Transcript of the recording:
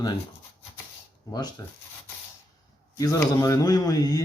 Бачите? І зараз замаринуємо її.